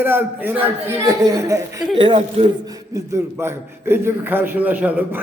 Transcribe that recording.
Eralp, Eralp, Eralp dur, bir dur bak. Önce bir karşılaşalım.